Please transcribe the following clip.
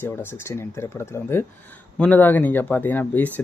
விஜயோட 69 திரைப்படத்தில் வந்து முன்னதாக நீங்கள் பார்த்தீங்கன்னா பீஸ்ட்.